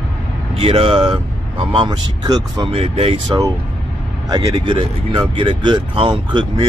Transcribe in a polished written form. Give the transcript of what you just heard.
Get my mama, she cooked for me today, so I get a good, you know, get a good home cooked meal.